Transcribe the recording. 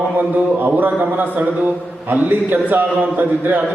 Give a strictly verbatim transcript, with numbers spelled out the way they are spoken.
ತಗೊಂಬಂದು ಅವರ ಗಮನ ಸೆಳೆದು ಅಲ್ಲಿ ಕೆಲಸ ಆಗುವಂಥದ್ದಿದ್ರೆ ಅದು.